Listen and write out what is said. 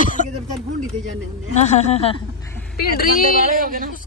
اگے تاں وچاری بھنڈی تے جاندے ہوندے آ۔ بھنڈری۔